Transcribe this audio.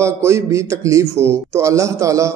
कोई भी तकलीफ हो तो अल्लाह ताला।